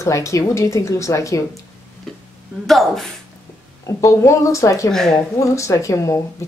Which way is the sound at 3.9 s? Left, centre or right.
Left.